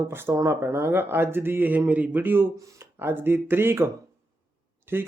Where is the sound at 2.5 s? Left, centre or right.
Right.